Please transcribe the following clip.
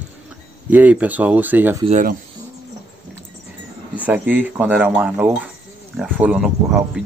E aí, pessoal, vocês já fizeram isso aqui quando era mais novo? Já foram no curral pedir?